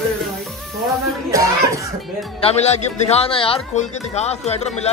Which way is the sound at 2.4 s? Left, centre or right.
Left.